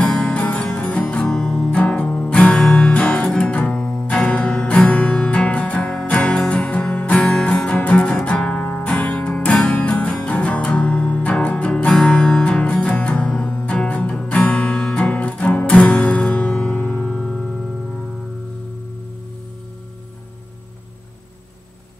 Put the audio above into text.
(no speech)